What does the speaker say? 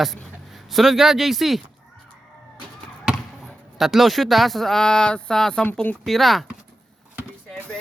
Sunod ka na, JC. Tatlo shoot ha, sa 10 tira.